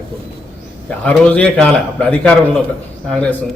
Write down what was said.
ఆ రోజే కాలే, అప్పుడు అధికారంలో కాంగ్రెస్ ఉంది.